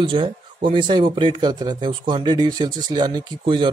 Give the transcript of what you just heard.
जो है वो हमेशा इवोपरेट करते रहते हैं, उसको 100 डिग्री सेल्सियस ले आने की कोई ज़रूरत।